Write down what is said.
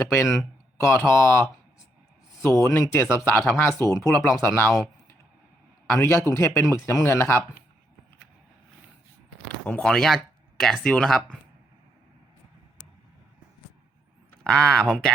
จะเป็นกท01733/50ผู้รับรองสำเนา อนุญาตกรุงเทพเป็นหมึกสีน้ำเงินนะครับ ผมขออนุญาตแกะซีลนะครับ ผมแกะ